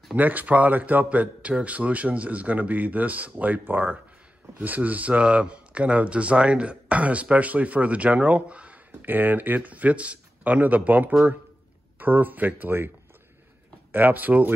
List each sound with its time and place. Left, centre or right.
0.1 s speech: right
9.0 s speech: right
13.9 s speech: right